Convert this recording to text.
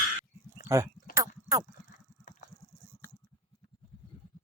Ayo.